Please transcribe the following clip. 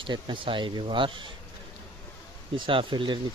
İşletme sahibi var. Misafirlerin.